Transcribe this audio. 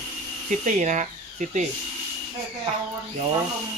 ซิตี้นะฮะซิตี้ เดี๋ยว